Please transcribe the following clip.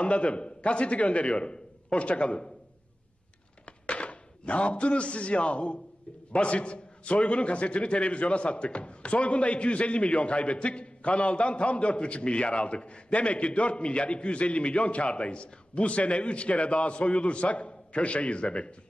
Anladım. Kaseti gönderiyorum. Hoşça kalın. Ne yaptınız siz yahu? Basit. Soygunun kasetini televizyona sattık. Soygunda 250 milyon kaybettik. Kanaldan tam 4,5 milyar aldık. Demek ki 4 milyar 250 milyon kârdayız. Bu sene 3 kere daha soyulursak köşeyiz demektir.